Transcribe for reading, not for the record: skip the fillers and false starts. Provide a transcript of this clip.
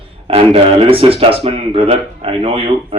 And lyricist Asmin brother, I know you.